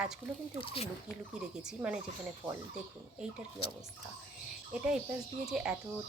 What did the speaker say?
গাছগুলো কিন্তু একটু লুকিয়ে লুকিয়ে রেখেছি, মানে যেখানে ফল। দেখুন এইটার কি অবস্থা। এটা এপাশ দিয়ে যে এত।